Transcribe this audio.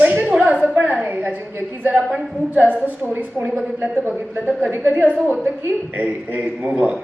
पण ते थोडं असं पण आहे अजिंक्य, की जर आपण खूप जास्त स्टोरीज कोणी बघितलं तर कधी कधी असं होतं की Hey, hey, move on.